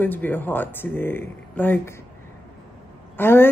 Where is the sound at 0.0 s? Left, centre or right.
Centre.